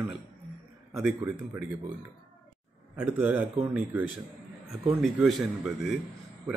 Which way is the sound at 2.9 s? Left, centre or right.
Centre.